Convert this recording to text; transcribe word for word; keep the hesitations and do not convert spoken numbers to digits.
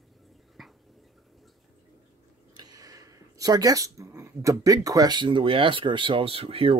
So I guess the big question that we ask ourselves here